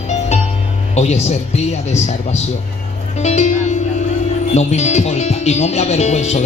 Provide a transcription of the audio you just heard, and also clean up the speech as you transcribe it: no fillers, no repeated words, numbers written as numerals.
Hoy es el día de salvación. No me importa y no me avergüenzo.